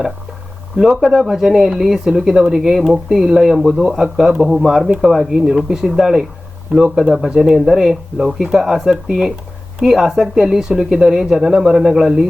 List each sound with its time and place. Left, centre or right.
0.8 s speech: centre